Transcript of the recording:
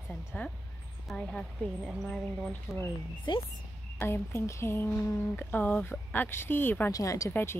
Centre. I have been admiring the wonderful roses. I am thinking of actually branching out into veggie.